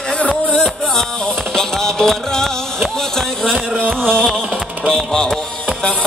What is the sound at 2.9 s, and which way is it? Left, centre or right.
Speech, centre.